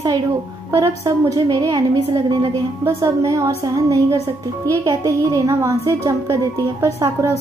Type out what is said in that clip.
Side हो, पर अब सब मुझे मेरे एनिमीज लगने लगे हैं, बस अब मैं और सहन नहीं कर सकती। ये कहते ही रेना वहाँ से जंप कर देती है, पर साकुरा।